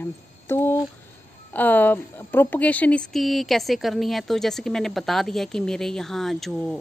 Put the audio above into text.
तो प्रोपगेशन इसकी कैसे करनी है, तो जैसे कि मैंने बता दिया है कि मेरे यहाँ जो